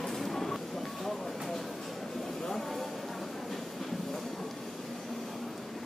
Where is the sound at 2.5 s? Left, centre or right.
Centre.